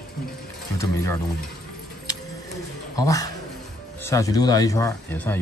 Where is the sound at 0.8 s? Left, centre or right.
Centre.